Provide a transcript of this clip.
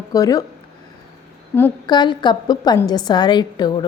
ഒരു 3/4 കപ്പ് പഞ്ചസാര ഇട്ട് കൊടുക്കും.